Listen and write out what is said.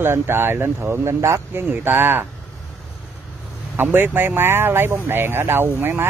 Lên trời, lên thượng, lên đất với người ta. Không biết mấy má lấy bóng đèn ở đâu, mấy má.